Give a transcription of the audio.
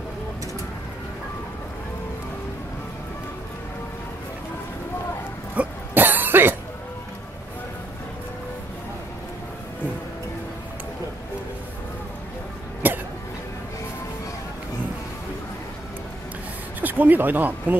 しかしこう見るとあれだな、この。